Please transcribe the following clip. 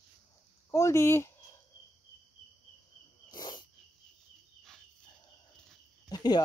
Goldie! Ja.